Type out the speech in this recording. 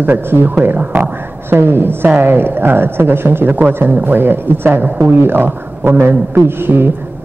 的机会了哈。所以在这个选举的过程，我也一再呼吁哦，我们必须。